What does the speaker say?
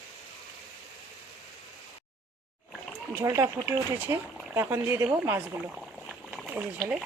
ঝোলটা ফুটে উঠেছে, এখন দিয়ে দেবো মাছগুলো। এই যে ঝোলে।